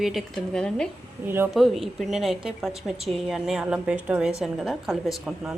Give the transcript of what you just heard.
వేటెక్కుతుంది కదండి. ఈలోపు ఈ పిండిని అయితే పచ్చిమిర్చి అన్నీ అల్లం పేస్ట్ వేసాను కదా, కలిపేసుకుంటున్నాను.